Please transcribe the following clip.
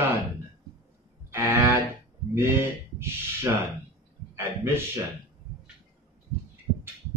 Admission. Admission.